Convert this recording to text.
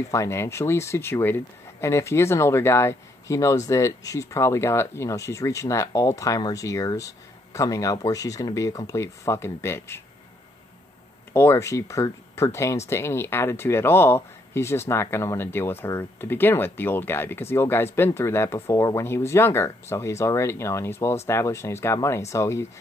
Financially situated, and if he is an older guy, he knows that she's probably got, you know, she's reaching that Alzheimer's years coming up where she's going to be a complete fucking bitch. Or if she pertains to any attitude at all, he's just not going to want to deal with her to begin with, the old guy, because the old guy's been through that before when he was younger. So he's already, you know, and he's well established and he's got money. So he